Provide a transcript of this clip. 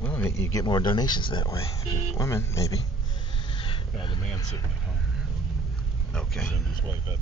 Well, you get more donations that way. If it's women, maybe. Now the man sitting at home. Okay. Send his wife out.